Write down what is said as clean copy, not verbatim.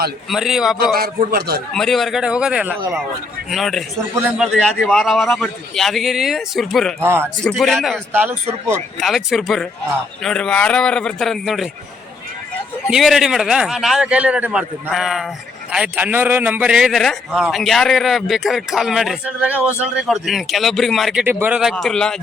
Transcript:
ಮರಿ ವಾಪ. 6 ಫೂಟ್ ಬರ್ತಾವ್ರಿ. ಮರಿ ಹೊರಗಡೆ ಹೋಗೋದೇ ಇಲ್ಲ. ಹೋಗಲ್ಲ, ಹೋಗಲ್ಲ. ನೋಡ್ರಿ. ಸುರ್ಪುರ್ಲಿಂದ ಬರ್ತೀವಿ, ಯಾದಿ ವಾರ ವಾರ ಬರ್ತೀವಿ. ಯಾದಗಿರಿ, ಸುರ್ಪುರ್. ಸುರ್ಪುರಿಂದ. ತಾಲೂಕ್ ಸುರ್ಪುರ್. ತಾಲೂಕ್ ಸುರ್ಪುರ್. ನೋಡ್ರಿ, ವಾರ ವಾರ ಬರ್ತಾರಂತ ನೋಡ್ರಿ. ನೀವೇ ರೆಡಿ ಮಾಡದಾ? ನಾವೇ ಕೈಲೇ ರೆಡಿ ಮಾಡ್ತೀವಿ. ಆಯ್ತು, ಅಣ್ಣವ್ರು ನಂಬರ್ ಹೇಳಿದಾರ. ಹಂಗ ಯಾರ್ಯಾರ ಬೇಕಾದ್ರೆ ಕಾಲ್ ಮಾಡ್ರಿ. ಹೋಲ್ಸೇಲ್ ಬೇಕಾ ಹೋಲ್ಸೇಲ್ ಕೊಡ್ತೀವಿ. ಕೆಲವೊಬ್ರಿಗೆ ಮಾರ್ಕೆಟಿಗೆ ಬರೋದಾಗ್ತಿರಲ್ಲ.